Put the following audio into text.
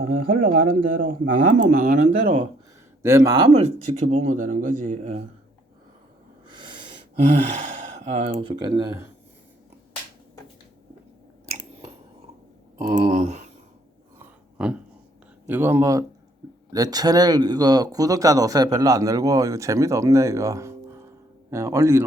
흘러가는 대로, 망하면 망하는 대로 내 마음을 지켜보면 되는 거지. 예. 아이고 죽겠네. 어? 이거 뭐 내 채널 이거 구독자도 요새 별로 안 늘고 이거 재미도 없네 이거. 예, 올리긴.